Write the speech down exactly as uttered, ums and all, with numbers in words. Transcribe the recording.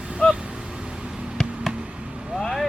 Up. ไว้.